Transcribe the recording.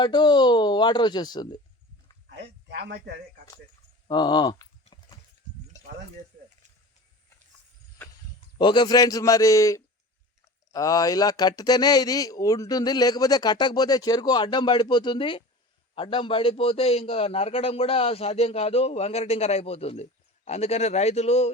పాటు వాటర్ వచ్చేస్తుంది. అదే తేమ అయితే అదే కరెక్టే. ఆ, ఆ. పదం చేస్తే. ఓకే ఫ్రెండ్స్, మరి ఇలా కట్టితేనే ఇది ఉంటుంది, లేకపోతే కట్టకపోతే చెరుకు అడ్డం పడిపోతుంది. అడ్డం పడిపోతే ఇంకా నరకడం కూడా సాధ్యం కాదు, వంకర టింకర అయిపోతుంది. అందుకని రైతులు.